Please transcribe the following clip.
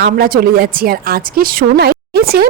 আমরা চলে যাচ্ছি। আর আজকে সোনাই এসে।